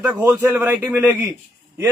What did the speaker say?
तक wholesale variety मिलेगी। ये।